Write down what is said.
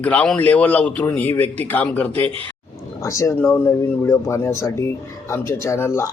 Ground लेवलला उतरून ही व्यक्ती काम करते. असेच नवनवीन व्हिडिओ पाहण्यासाठी आमच्या चॅनलला.